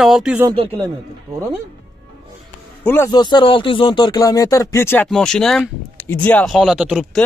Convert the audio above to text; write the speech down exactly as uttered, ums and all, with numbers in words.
Olti yuz o'n to'rt kilometr, to'g'rimi? Xullas do'stlar, olti yuz o'n to'rt kilometr pechat mashina ideal holatda turibdi.